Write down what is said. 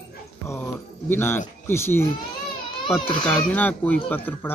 और बिना किसी पत्र का, बिना कोई पत्र पढ़ा।